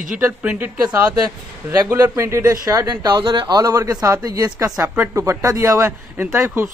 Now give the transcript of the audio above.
Digital printed के साथ है, रेगुलर प्रिंटेड है, shirt and trouser है, ऑल ओवर के साथ है। ये इसका सेपरेट दुपट्टा दिया हुआ है, इंतहाई।